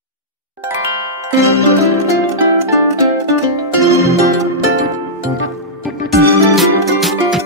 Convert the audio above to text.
(no speech)